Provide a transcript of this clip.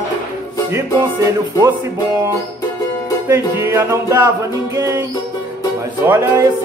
Se conselho fosse bom, tem dia não dava ninguém. Mas olha esse.